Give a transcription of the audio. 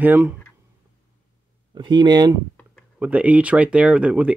Him, of He-Man, with the H right there, with the